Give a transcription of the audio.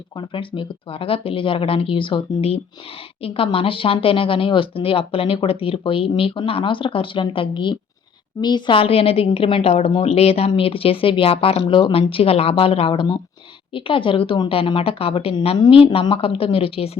చెప్పుకోండి ఫ్రెండ్స్. మీకు త్వరగా పెళ్లి జరగడానికి యూస్ అవుతుంది. ఇంకా మనశ్శాంతి అయినా కానీ వస్తుంది. అప్పులన్నీ కూడా తీరిపోయి మీకున్న అనవసర ఖర్చులను తగ్గి మీ శాలరీ అనేది ఇంక్రిమెంట్ అవ్వడము, లేదా మీరు చేసే వ్యాపారంలో మంచిగా లాభాలు రావడము, ఇట్లా జరుగుతూ ఉంటాయన్నమాట. కాబట్టి నమ్మి నమ్మకంతో మీరు చేసిన.